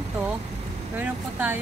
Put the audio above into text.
Ito, meron po tayo.